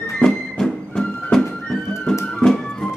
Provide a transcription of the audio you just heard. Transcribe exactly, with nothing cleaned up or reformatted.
(no speech)